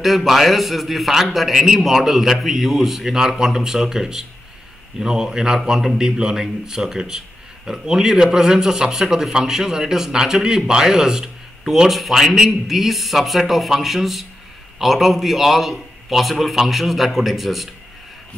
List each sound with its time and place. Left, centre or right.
0.0 s a man's voice: centre